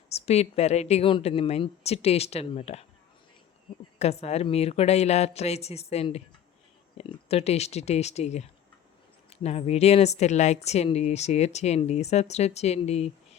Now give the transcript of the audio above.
Sweet వెరైటీగా ఉంటుంది, మంచి టేస్ట్ అనమాట. ఒక్కసారి మీరు కూడా ఇలా ట్రై చేసేయండి, ఎంతో టేస్టీ టేస్టీగా. నా వీడియో నచ్చితే లైక్ చేయండి, షేర్ చేయండి, సబ్స్క్రైబ్ చేయండి.